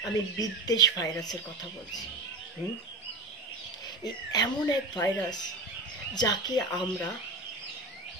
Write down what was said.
আমি বিদ্বেষ ভাইরাসের কথা বলছি। এই এমন এক ভাইরাস যাকে আমরা